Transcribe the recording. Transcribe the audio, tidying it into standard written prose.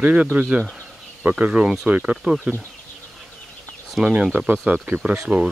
Привет, друзья! Покажу вам свой картофель. С момента посадки прошло